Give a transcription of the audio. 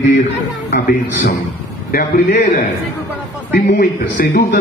Pedir a bênção. É a primeira de muitas, sem dúvida.